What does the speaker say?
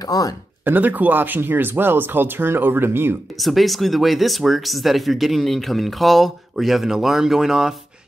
On. Another cool option here as well is called turn over to mute. So basically the way this works is that if you're getting an incoming call or you have an alarm going off,